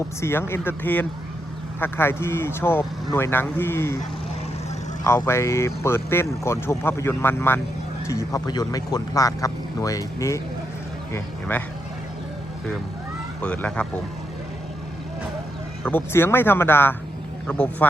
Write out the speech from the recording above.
เสียง entertain ถ้าใครที่ชอบหน่วยหนังที่ เอาไปเปิดเต้นก่อนชมภาพยนตร์มันๆที่ภาพยนตร์ไม่ควรพลาดครับ หน่วยนี้ เนี่ยเห็นไหม เริ่มเปิดแล้วครับผม ระบบเสียงไม่ธรรมดา ระบบไฟ